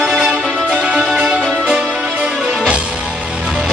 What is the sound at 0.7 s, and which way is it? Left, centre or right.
Music, centre.